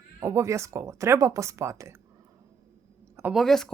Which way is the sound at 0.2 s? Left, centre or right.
Right.